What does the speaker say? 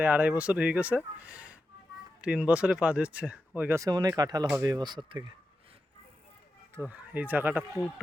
2.5 বছর হয়ে গেছে, 3 বছরে পা দিচ্ছে। ওই গাছে মনে হয় কাঁঠাল হবে এবছর থেকে। তো এই জায়গাটা পুরোটা।